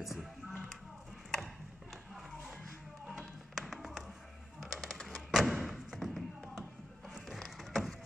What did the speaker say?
Setzen.